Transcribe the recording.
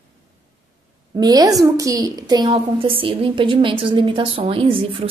Mesmo que tenham acontecido impedimentos, limitações e